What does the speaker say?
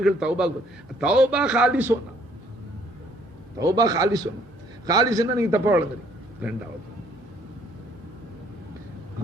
தௌபா தௌபா காலிஸ் சொன்னா, தௌபா காலிஸ் சொன்னா, காலிஸ்னா நீங்க தப்பா வழங்குறீங்க. ரெண்டாவது.